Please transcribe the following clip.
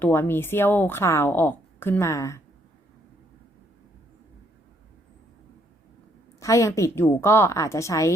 ตัว mesial crown ออกขึ้นมา ถ้ายังติดอยู่ก็อาจจะใช้